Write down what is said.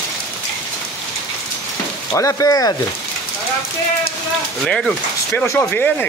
Olha a pedra. Olha a pedra. Lerdo, esperou chover, né?